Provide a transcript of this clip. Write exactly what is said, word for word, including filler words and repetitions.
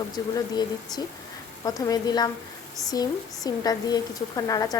সবজিগুলো দিয়ে দিচ্ছি। প্রথমে দিলাম সিম, সিমটা দিয়ে কিছুক্ষণ নাড়াচাড়া।